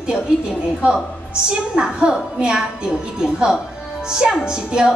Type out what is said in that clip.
就一定会好，心若好，命就一定好。啥是对？